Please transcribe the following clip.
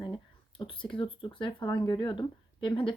Hani 38-39'ları falan görüyordum. Benim hedefim